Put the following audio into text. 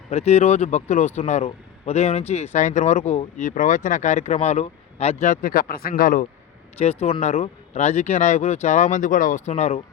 ప్రతిరోజు భక్తులు వస్తున్నారు. ఉదయం నుంచి సాయంత్రం వరకు ఈ ప్రవచన కార్యక్రమాలు, ఆధ్యాత్మిక ప్రసంగాలు చేస్తూ ఉన్నారు. రాజకీయ నాయకులు చాలామంది కూడా వస్తున్నారు.